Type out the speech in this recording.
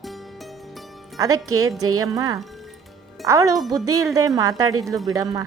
ಅದಕ್ಕೆ ಜಯಮ್ಮ, ಅವಳು ಬುದ್ಧಿ ಇಲ್ಲದೆ ಮಾತಾಡಿದ್ಲು ಬಿಡಮ್ಮ.